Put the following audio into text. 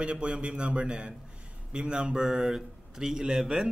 Niyo po yung beam number na yan. Beam number 311.